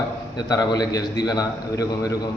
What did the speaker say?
যে তারা বলে গ্যাস দিবে না, ওইরকম এরকম।